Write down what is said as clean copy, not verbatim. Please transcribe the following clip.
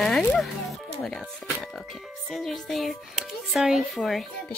What else do I have? Okay, scissors there. Sorry for the